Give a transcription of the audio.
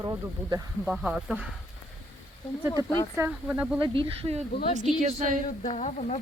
Роду буде багато. Тому Це теплиця, вона була більшою, була наскільки я знаю. більшою, да, вона.